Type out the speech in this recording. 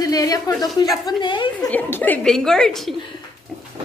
E acordou com o japonês. E aquele bem gordinho.